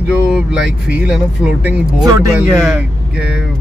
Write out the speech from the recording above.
जो like feel है ना, फ्लोटिंग बोट वाली है। के।